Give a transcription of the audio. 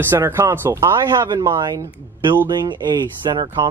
The center console. I have in mind building a center console.